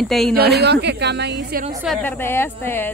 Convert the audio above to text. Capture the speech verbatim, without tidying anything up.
Yo digo que Cama hiciera un suéter de este.